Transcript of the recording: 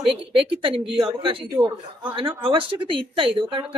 ಬೇಕಿತ್ತ ನಿಮ್ಗೆ ಈ ಅವಕಾಶ? ಇದು ಅವಶ್ಯಕತೆ ಇತ್ತ ಇದು?